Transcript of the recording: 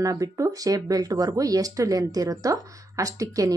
ಬಿಟ್ಟು ಶೇಪ್ ಬೆಲ್ಟ್ವರೆಗೂ ಎಷ್ಟು ಲೆಂತ್ ಇರುತ್ತೋ ಅಷ್ಟಕ್ಕೆ.